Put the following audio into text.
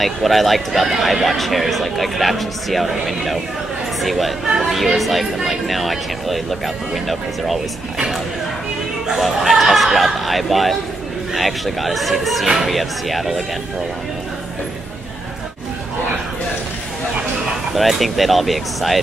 Like, what I liked about the iBot chair is, like, I could actually see out a window, see what the view is like, and, like, now I can't really look out the window because they're always high up. But when I tested out the iBot, I actually got to see the scenery of Seattle again for a while. But I think they'd all be excited.